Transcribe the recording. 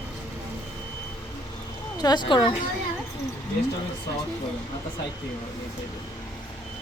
Choice করো। ড্রেসটা অনেক সফট পাবেন, হাতা সাইড থেকে পাবেন, এই সাইডে।